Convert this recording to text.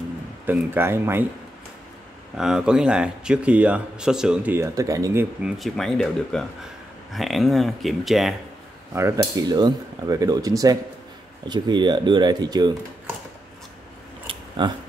Từng cái máy. Có nghĩa là trước khi xuất xưởng thì tất cả những cái chiếc máy đều được hãng kiểm tra rất là kỹ lưỡng về cái độ chính xác trước khi đưa ra thị trường.